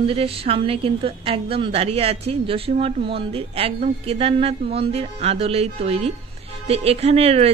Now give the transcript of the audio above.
মন্দিরের সামনে কিন্তু একদম দাঁড়িয়ে আছি। যোশীমঠ মন্দির একদম কেদারনাথ মন্দির আদলেই তৈরি। তো এখানে।